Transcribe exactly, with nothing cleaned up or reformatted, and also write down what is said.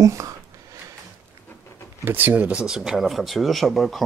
Beziehungsweise das ist ein kleiner französischer Balkon.